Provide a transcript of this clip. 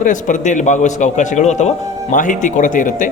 ಸ್ಪರ್ಧೆಯಲ್ಲಿ ಭಾಗವಹಿಸುವ ಅವಕಾಶಗಳು ಅಥವಾ ಮಾಹಿತಿ ಕೊರತೆ ಇರುತ್ತೆ.